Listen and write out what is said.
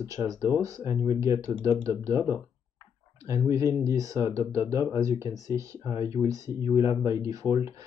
Such as those, and you will get a dub dub dub. And within this dub dub dub, as you can see, you will have by default